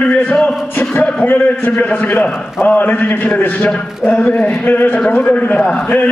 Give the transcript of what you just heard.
위해서 축하 공연을 준비하셨습니다. 아, 렌즈님 기대되시죠? 네. 네, 너무 떨립니다. 네.